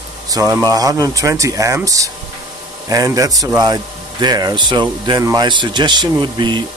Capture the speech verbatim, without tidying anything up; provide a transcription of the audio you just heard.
So I'm a hundred twenty amps, and that's right there. So then my suggestion would be